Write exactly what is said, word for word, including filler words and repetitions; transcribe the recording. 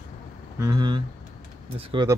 Угу. Здесь какой-то.